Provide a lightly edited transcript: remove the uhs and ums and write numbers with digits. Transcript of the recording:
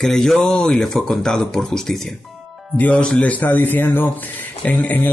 Creyó y le fue contado por justicia. Dios le está diciendo en el